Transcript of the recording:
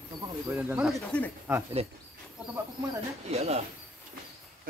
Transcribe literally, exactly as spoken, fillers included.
Mana kita sini? Ah, ini. Oh, tempatku kemarin ya? Iyalah.